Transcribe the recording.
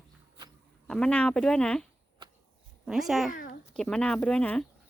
เอามะนาวไปด้วยนะ ไม่ใช่ เก็บมะนาวไปด้วยนะ